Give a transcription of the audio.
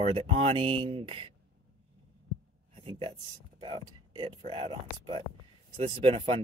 Or the awning. I think that's about it for add-ons. But so this has been a fun